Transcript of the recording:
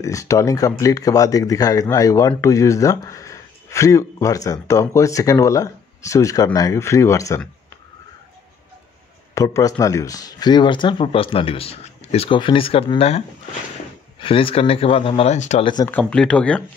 Installing complete के बाद एक दिखाएगा इसमें I want to use the free version, तो हमको सेकंड वाला चूज करना है कि free version for personal use, free version for personal use. इसको फिनिश कर देना है। फिनिश करने के बाद हमारा इंस्टॉलेशन कंप्लीट हो गया।